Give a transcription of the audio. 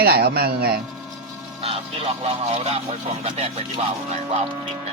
ไหลออกมาแรง พี่ลองเอาด้ามไว้ควงกระแทกไปที่วาล์วหน่อยวาล์วปิดนะ